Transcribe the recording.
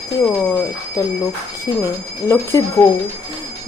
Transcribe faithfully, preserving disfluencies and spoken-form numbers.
ও একটা লক্ষ্মী মেয়ে, লক্ষ্মী বউ।